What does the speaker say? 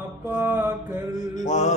पाकर।